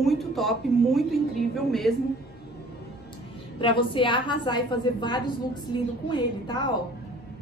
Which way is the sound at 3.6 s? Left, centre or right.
Left.